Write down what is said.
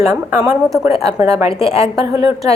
আমার মতো করে আপনারা বাড়িতে একবার হলেও ট্রাই।